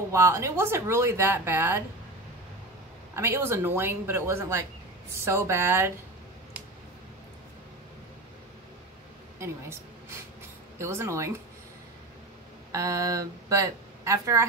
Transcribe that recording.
While, and it wasn't really that bad. I mean, it was annoying, but it wasn't like so bad. Anyways, it was annoying. But after I